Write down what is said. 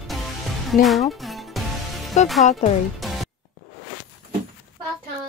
Now, for part 3. Bath time.